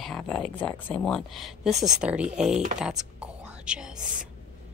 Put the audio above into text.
Have that exact same one. This is 38. That's gorgeous.